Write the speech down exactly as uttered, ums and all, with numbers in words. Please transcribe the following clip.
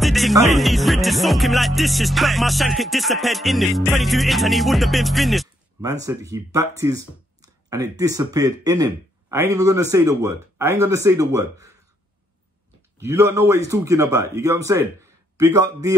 Stitching on these ridges, soak him like dishes. Back my shank, it disappeared in him. twenty-two inch and he would have been finished. Man said he backed his and it disappeared in him. I ain't even gonna say the word. I ain't gonna say the word. You don't know what he's talking about. You get what I'm saying? Big up D.